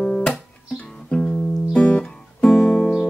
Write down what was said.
(no speech)